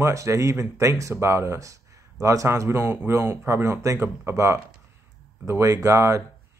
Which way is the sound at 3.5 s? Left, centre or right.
Right.